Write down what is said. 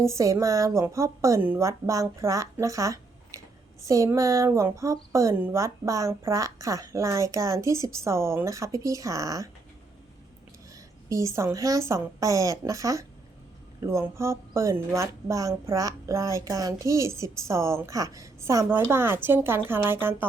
เสมาหลวงพ่อเปิ่นวัดบางพระนะคะ เสมาหลวงพ่อเปิ่นวัดบางพระค่ะ รายการที่ 12 นะคะพี่ๆขา ปี 2528 นะคะ หลวงพ่อเปิ่นวัดบางพระรายการที่ 12 ค่ะ 300 บาท เช่นกันค่ะรายการต่อ